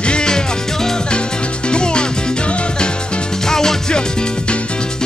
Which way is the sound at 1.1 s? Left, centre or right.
Left.